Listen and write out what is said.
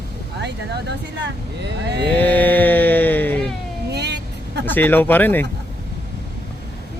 Ay, dalawa daw sila. Yay! Ngek. Nasilaw pa rin eh.